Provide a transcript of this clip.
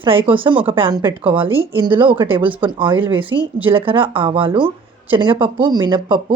Fry కోసం ఒక pan పెట్టుకోవాలి. ఇందులో 1 table spoon oil వేసి జీలకర్ర, ఆవాలు, శనగపప్పు, మినప్పప్పు,